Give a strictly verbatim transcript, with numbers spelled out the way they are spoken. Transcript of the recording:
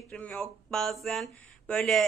Fikrim yok. Bazen böyle.